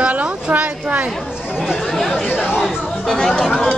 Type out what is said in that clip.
Pruébalo, try, try.